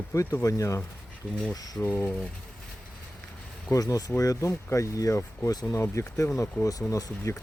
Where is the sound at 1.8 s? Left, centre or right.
Left.